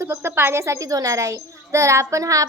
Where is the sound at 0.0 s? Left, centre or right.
Right.